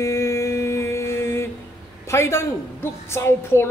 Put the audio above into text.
歹蛋肉燥破。